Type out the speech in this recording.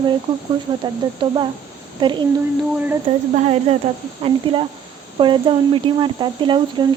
सगळे खूप खुश होतात. दत्तोबा तर इंदू इंदू ओरडतच बाहेर जातात आणि तिला पळत जाऊन मिठी मारतात, तिला उचलून.